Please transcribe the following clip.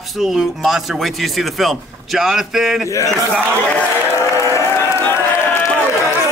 Absolute monster. Wait till you see the film. Jonathan. Yes.